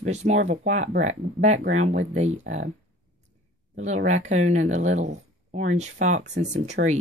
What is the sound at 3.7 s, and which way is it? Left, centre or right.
Speech, right.